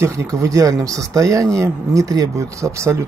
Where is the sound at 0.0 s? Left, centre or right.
Right.